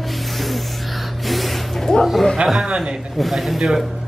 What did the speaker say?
Nathan, I can do it.